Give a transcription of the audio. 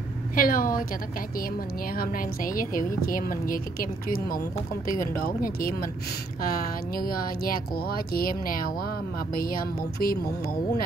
Hello, chào tất cả chị em mình nha. Hôm nay em sẽ giới thiệu với chị em mình về cái kem chuyên mụn của công ty Huỳnh Đỗ nha chị em mình. Như da của chị em nào á, mà bị mụn viêm, mụn mủ nè.